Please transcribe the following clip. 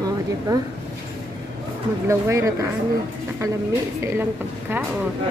Oh, di ba? Maglaway ra ta ani sa kalami sa ilang pagkaon.